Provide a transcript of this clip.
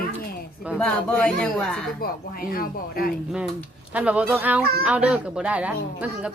แง่สิไป บ่าบอยยังว่า สิไปบอกบ่ให้เอาบ่ได้ แม่นท่านบอกว่าต้องเอาเอาเด้อก็บ่ได้นะมันถึงกับ